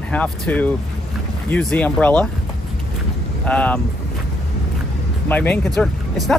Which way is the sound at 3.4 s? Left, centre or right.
Centre.